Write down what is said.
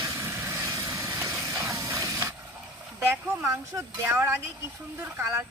দেখো মাংস দেওয়ার আগে কি সুন্দর কালার।